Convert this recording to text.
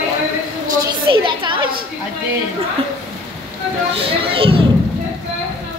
Did you see that, Taj? I did.